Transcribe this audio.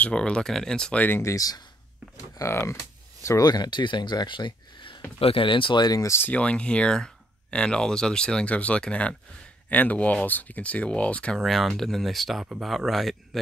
Is what we're looking at, insulating these. So we're looking at two things actually. We're looking at insulating the ceiling here and all those other ceilings I was looking at, and the walls. You can see the walls come around and then they stop about right.